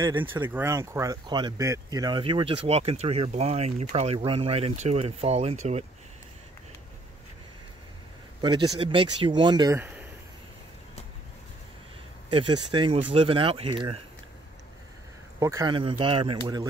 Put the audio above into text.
Into the ground quite a bit. You know, if you were just walking through here blind, you probably run right into it and fall into it. But it makes you wonder if this thing was living out here, what kind of environment would it live?